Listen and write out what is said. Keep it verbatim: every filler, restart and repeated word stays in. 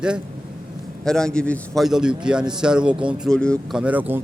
Herhangi bir faydalı yük, yani servo kontrolü, kamera kontrolü.